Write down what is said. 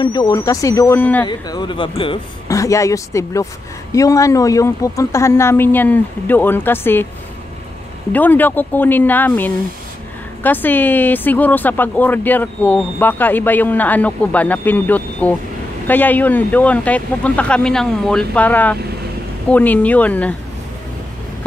Doon kasi doon. Oh, det var bluff. Yeah, just the bluff. Yung ano, yung pupuntahan namin yan doon kasi doon daw kukunin namin. Kasi siguro sa pag-order ko, baka iba yung naano ko ba, napindot ko. Kaya yun doon, kaya pupunta kami ng mall para kunin yun.